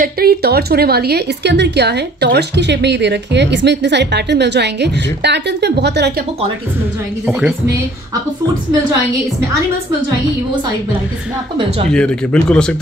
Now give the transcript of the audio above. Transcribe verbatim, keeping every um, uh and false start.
Projector ये torch होने वाली है। इसके अंदर क्या है, टॉर्च की शेप में ये दे रखी है। इसमें इतने सारे पैटर्न मिल जाएंगे। पैटर्न में बहुत तरह की आपको क्वालिटीज मिल जाएंगी, जैसे कि इसमें आपको फ्रूट्स मिल जाएंगे, इसमें एनिमल्स मिल जाएंगे, ये वो सारी वैरायटीज में आपको मिल जाएंगी। ये देखिए बिल्कुल हो सकता।